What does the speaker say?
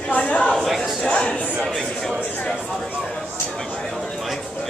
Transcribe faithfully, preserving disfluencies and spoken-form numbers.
I know.